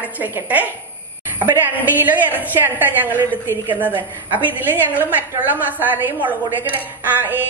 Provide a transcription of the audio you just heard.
അടച്ചു വെക്കട്ടെ. അപ്പൊ 2 കിലോ ഇറച്ചിയാണ് കേട്ടോ ഞങ്ങൾ എടുത്തിരിക്കുന്നത്. അപ്പൊ ഇതിൽ ഞങ്ങൾ മറ്റുള്ള മസാലയും മുളക് പൊടിയൊക്കെ.